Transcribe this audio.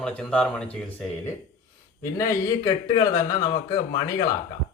നമ്മൾ ചിന്താർമണി ചികിത്സയിൽ. പിന്നെ ഈ കെട്ടുകൾ തന്നെ നമുക്ക് മണികളാക്കാം.